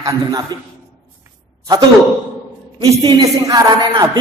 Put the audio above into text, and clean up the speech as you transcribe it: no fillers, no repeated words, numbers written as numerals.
Kanjeng Nabi. Satu, mestine sing arane Nabi.